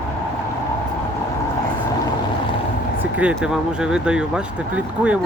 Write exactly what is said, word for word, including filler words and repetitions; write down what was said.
Секрети вам уже видаю, бачите, пліткуємо.